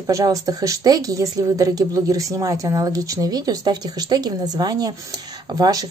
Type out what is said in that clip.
Пожалуйста, хэштеги, если вы, дорогие блогеры, снимаете аналогичные видео, ставьте хэштеги в название ваших.